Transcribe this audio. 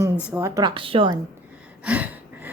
O attraction.